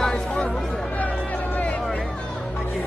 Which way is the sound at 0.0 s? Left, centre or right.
Centre.